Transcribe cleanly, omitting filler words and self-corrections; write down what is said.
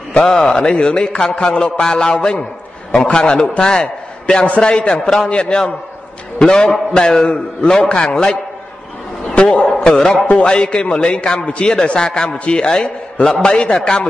បើអានេះរឿងនេះខឹងលោកប៉ាឡៅវិញ កុំខឹងអនុថែ ទាំងស្រីទាំងប្រុសញាតិញោម។ លោកដែលលោកខាងលិច ពួកអឺរ៉ុបពួកអីគេមកលេងកម្ពុជា ដោយសារកម្ពុជាអីល្បីថាកម្